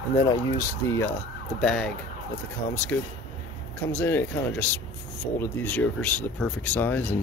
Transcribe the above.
And then I used the bag that the CommScope comes in. It kind of just folded these jokers to the perfect size.